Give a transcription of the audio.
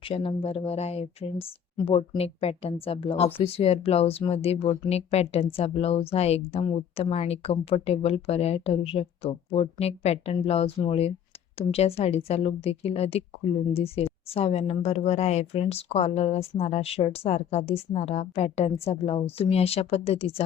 पाचव्या नंबरवर आहे friends, boat neck पॅटर्नचा blouse. Office wear ब्लाऊजमध्ये boat neck पॅटर्नचा blouse हा एकदम उत्तम आणि कम्फर्टेबल पर्याय ठरू शकतो. Boat neck pattern ब्लाऊजमुळे तुमच्या साडीचा लुक देखील अधिक खुलून दिसेल. सहाव्या नंबरवर आहे फ्रेंड्स, कॉलर असणारा शर्ट सारखा दिसणारा पॅटर्नचा ब्लाऊज. तुम्ही अशा पद्धतीचा.